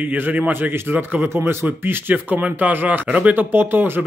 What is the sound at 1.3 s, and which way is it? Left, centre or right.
Speech, right.